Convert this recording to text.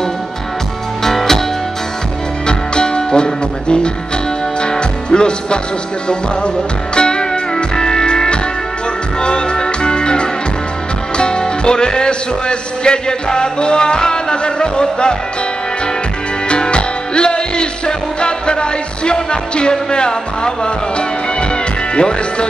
Por no medir los pasos que tomaba. Por eso es que he llegado a la derrota. Le hice una traición a quien me amaba. Y ahora estoy.